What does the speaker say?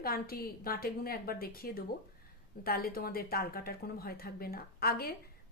গানটি গাঁটে গুনে একবার দেখিয়ে দেবো, তাহলে তোমাদের তাল কাটার কোনো ভয় থাকবে না। আগে।